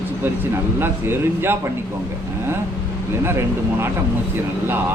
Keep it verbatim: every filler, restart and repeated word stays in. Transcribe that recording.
பறித்து நல்லா தெரிஞ்சால் பண்ணிக்கோங்க. இல்லைன்னா ரெண்டு மூணு ஆட்டம் மூச்சு நல்லா.